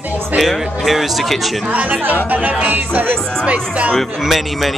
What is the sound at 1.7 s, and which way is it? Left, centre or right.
Speech, right.